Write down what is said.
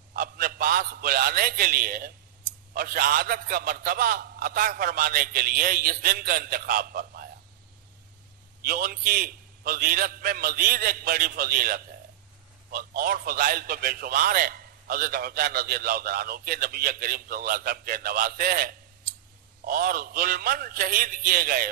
अपने पास बुलाने के लिए और शहादत का मर्तबा अता फरमाने के लिए इस दिन का इंतखाब फरमाया। ये उनकी फजीलत में मजीद एक बड़ी फजीलत है और फजाइल तो बेशुमार हैं। हज़रत हुसैन रज़ी अल्लाह तआला अन्हु के नबी करीम सल्लल्लाहु अलैहि वसल्लम के नवासे हैं और जुल्मन शहीद किए गए।